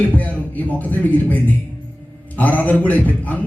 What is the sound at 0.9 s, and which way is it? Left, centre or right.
Speech, left.